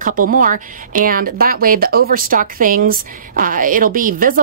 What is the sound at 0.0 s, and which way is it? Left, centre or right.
Speech, right.